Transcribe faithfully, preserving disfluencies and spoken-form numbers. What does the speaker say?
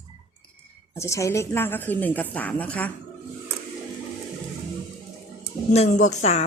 เราจะใช้เลขล่างก็คือ หนึ่ง กับ สาม นะคะหนึ่งบวก